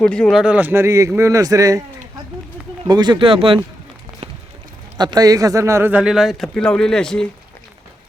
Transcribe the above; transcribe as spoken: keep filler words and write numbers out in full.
कोटीची उलाढाल असणारी एकमेव नर्सरी आहे. बघू शकतोय आपण, आता एक हजार नारळ झालेला आहे. थप्पी लावलेली आहे अशी.